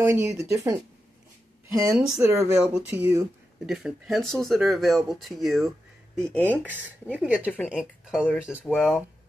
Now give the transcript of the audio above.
Showing you the different pens that are available to you, the different pencils that are available to you, the inks. You can get different ink colors as well.